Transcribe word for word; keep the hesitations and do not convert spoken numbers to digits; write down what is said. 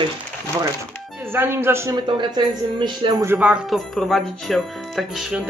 W woreczku. Zanim zaczniemy tą recenzję, myślę, że warto wprowadzić się w taki świąteczny